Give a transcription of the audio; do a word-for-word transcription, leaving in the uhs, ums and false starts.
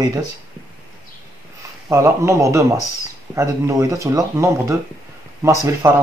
Voilà, nombre de masse، عدد النويدات ولا nombre de masse بالفرنسية.